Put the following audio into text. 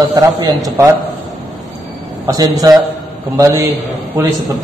Terapi yang cepat, pasien bisa kembali pulih seperti.